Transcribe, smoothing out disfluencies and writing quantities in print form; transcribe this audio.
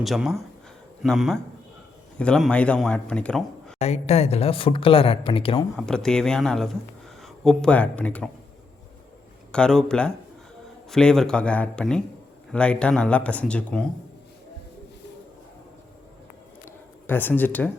கொஞ்சமாக நம்ம இதில் மைதாவும் ஆட் பண்ணிக்கிறோம். லைட்டாக இதில் food colour add பண்ணிக்கிறோம். அப்புறம் தேவையான அளவு உப்பு ஆட் பண்ணிக்கிறோம். கருவேப்பிலை ஃப்ளேவருக்காக ஆட் பண்ணி லைட்டாக நல்லா பிசைஞ்சுக்குவோம். பிசைஞ்சிட்டு.